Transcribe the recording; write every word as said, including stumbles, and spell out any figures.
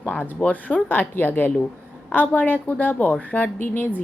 পাঁচ বৎসর কাটিয়া গেল। আবার একদা বর্ষার দিনে।